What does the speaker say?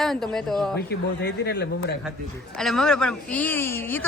ને તો મેં તો ભૂખી બહુ થઈ હતી ને એટલે મમરા ખાતી હતી. એટલે મમરા પણ ઈ.